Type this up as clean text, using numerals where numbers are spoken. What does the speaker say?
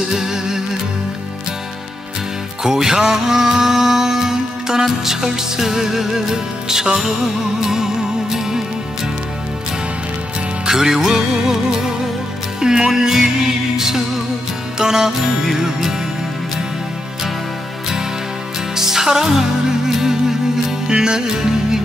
고향 떠난 철새처럼 그리워 못 잊어 떠나면 사랑하는 내.